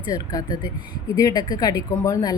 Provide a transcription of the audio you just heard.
ചേർക്കാത്തത്. ഇത് ഇടയ്ക്ക് കടിക്കുമ്പോൾ നല്ല